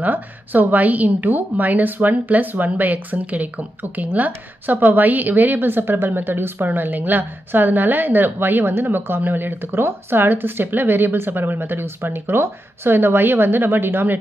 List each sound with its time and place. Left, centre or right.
0.0 s a woman's voice: right